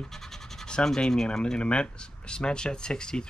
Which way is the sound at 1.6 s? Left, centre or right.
Left.